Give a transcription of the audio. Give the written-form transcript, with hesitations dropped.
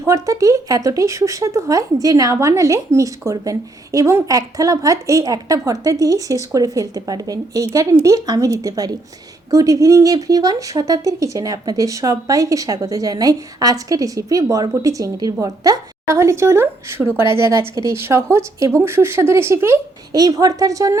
ভর্তাটি এতটাই সুস্বাদু হয় যে না বানালে মিস করবেন এবং এক থালা ভাত এই একটা ভর্তা দিয়েই শেষ করে ফেলতে পারবেন, এই গ্যারান্টি আমি দিতে পারি। Good evening everyone, শতাব্দীর কিচেনে আপনাদের সবাইকে স্বাগত জানাই। আজকের রেসিপি বরবটি চিংড়ির ভর্তা। তাহলে চলুন শুরু করা যাক আজকের এই সহজ এবং সুস্বাদু রেসিপি। এই ভর্তার জন্য